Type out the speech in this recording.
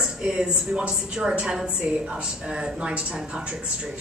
Is we want to secure a tenancy at 9 to 10 Patrick Street.